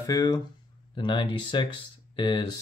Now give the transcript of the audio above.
The 96th is